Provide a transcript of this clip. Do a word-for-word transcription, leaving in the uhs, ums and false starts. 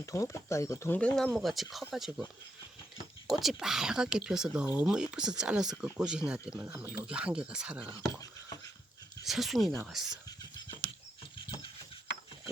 동백도 아니고 동백나무 같이 커가지고 꽃이 빨갛게 펴서 너무 이뻐서 잘라서 그 꽃이 해놨더만 아마 여기 한 개가 살아갖고 새순이 나왔어.